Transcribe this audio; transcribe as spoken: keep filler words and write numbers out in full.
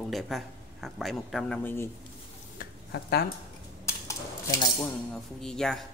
Còn đẹp ha. H bảy một trăm năm mươi nghìn. H tám cái này của thằng Fujiya.